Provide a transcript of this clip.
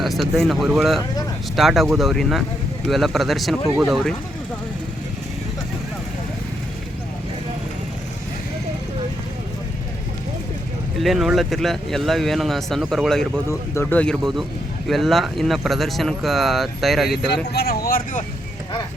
ಸದ್ಯ ಇನ್ನು ಹೋರಿಗಳ ಸ್ಟಾರ್ಟ್ ಆಗೋದವ್ರಿ. ಇನ್ನು ಇವೆಲ್ಲ ಪ್ರದರ್ಶನಕ್ಕೆ ಹೋಗೋದವ್ರಿ. ಇಲ್ಲೇ ನೋಡ್ಲತ್ತಿರ್ಲ, ಎಲ್ಲ ಇವೇನು ಸಣ್ಣ ಕರುಗಳಾಗಿರ್ಬೋದು, ದೊಡ್ಡ ಆಗಿರ್ಬೋದು, ಇವೆಲ್ಲ ಇನ್ನು ಪ್ರದರ್ಶನಕ್ಕೆ ತಯಾರಾಗಿದ್ದವ್ರಿ.